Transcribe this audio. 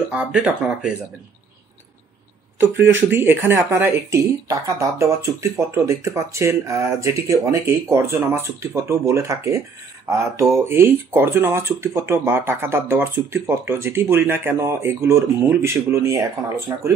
Update আপনারা পেয়ে যাবেন। তো প্রিয় সুধী, এখানে আপনারা একটি টাকা ধার দেওয়ার চুক্তিপত্র দেখতে পাচ্ছেন, যেটিকে অনেকেই কর্জনামা চুক্তিপত্র বলে থাকে। তো এই কর্জনামা চুক্তিপত্র বা টাকা ধার দেওয়ার চুক্তিপত্র যেটি বলি না কেন, এগুলোর মূল বিষয়গুলো নিয়ে এখন আলোচনা করি।